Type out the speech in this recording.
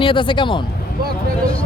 নিয়ত আছে কেমন?